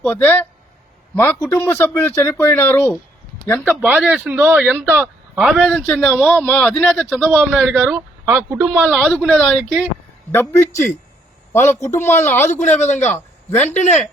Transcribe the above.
పోతే మా కుటుంబ సభ్యులు చనిపోయినారు. ఎంత బాధ వేసిందో, ఎంత ఆవేదన చెందామో, మా అధినేత చంద్రబాబు నాయుడు గారు ఆ కుటుంబాలను ఆదుకునేదానికి డబ్బిచ్చి వాళ్ళ కుటుంబాలను ఆదుకునే విధంగా వెంటనే.